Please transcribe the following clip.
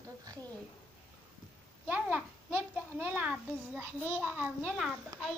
بخير. يلا نبدأ نلعب بالزحليقة أو نلعب بأي.